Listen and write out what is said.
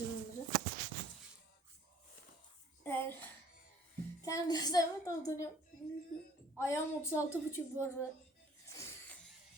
Evet. Sen gösterme utanıyorum. Ayağım 36,5 bu arada.